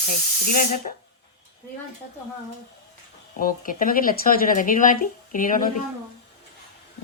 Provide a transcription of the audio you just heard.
રિવાજ હતો? રિવાજ હતો, હા. ઓકે, તમે કેટલા, છ જણા હતા? નિર્વા હતી કે નિર્વા નહોતી?